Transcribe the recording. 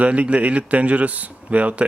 Özellikle Elite Dangerous veyahut da